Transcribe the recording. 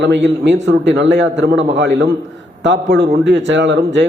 தலைமையில் மீன்சுருட்டி நல்லையா திருமண மகாலிலும் தாப்பழூர் ஒன்றிய செயலாளரும்.